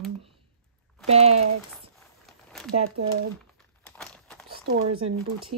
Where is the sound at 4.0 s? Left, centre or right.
Centre.